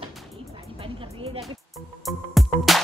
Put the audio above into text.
पानी पानी कर रही है जाके।